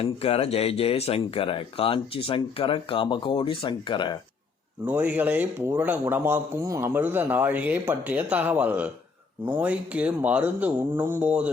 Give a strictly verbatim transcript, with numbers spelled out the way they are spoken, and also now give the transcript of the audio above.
சங்கர ஜெய ஜெய சங்கர, காஞ்சி சங்கர, காமகோடி சங்கர. நோய்களை பூரண குணமாக்கும் அமிர்த நாழிகை பற்றிய தகவல். நோய்க்கு மருந்து உண்ணும்போது.